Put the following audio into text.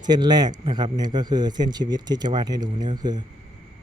เส้นแรกนะครับเนี่ยก็คือเส้นชีวิตที่จะวาดให้ดูนี่ก็คือ